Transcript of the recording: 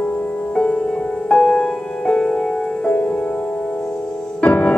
(no speech)